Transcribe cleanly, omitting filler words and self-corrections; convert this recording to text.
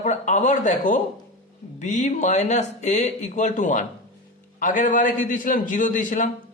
তারপর আবার দেখো, b minus a equal to 1। আগের বারে কি দিয়েছিলাম? জিরো দিয়েছিলাম।